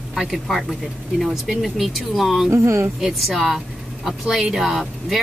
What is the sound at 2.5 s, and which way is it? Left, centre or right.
Speech, right.